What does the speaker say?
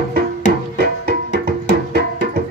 (no speech)